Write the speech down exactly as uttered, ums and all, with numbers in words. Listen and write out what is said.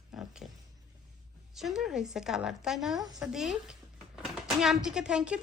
ওকে, সুন্দর হয়েছে কালার, তাই না সাদিক? তুমি আন্টিকে thank you.